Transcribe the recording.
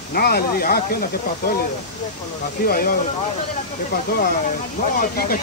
Nada, le dije, ah, ¿qué onda? ¿Qué pasó? Le digo, así va yo, ¿qué pasó? No, aquí.